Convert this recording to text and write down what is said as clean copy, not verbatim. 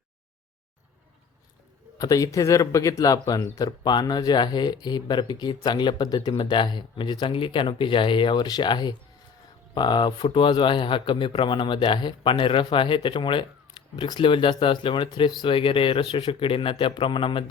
आता इथे जर बघितलं आपण तर पानं जे आहे ही बऱ्यापैकी चांगल्या पद्धतीमध्ये आहे, म्हणजे चांगली कॅनोपी जी आहे यावर्षी आहे. फुटवा जो आहे हा कमी प्रमाणामध्ये आहे, पाने रफ आहे, त्याच्यामुळे ब्रिक्स लेवल जास्त असल्यामुळे थ्रिप्स वगैरे रसशोषक किडींना त्या प्रमाणामध्ये.